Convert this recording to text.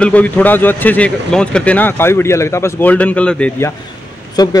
को भी थोड़ा जो अच्छे से लॉन्च करते ना काफ़ी बढ़िया लगता, बस गोल्डन कलर दे दिया। सब।